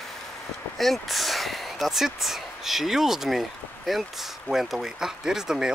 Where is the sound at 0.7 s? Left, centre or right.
Centre.